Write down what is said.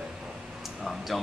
Don't